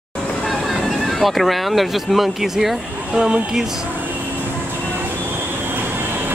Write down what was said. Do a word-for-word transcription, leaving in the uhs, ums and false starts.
Walking around, there's just monkeys here. Hello, monkeys.